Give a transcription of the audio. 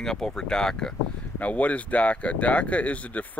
Up over DACA. Now, what is DACA? DACA is the